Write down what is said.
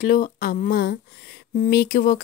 అమ్మ మీకు ఒక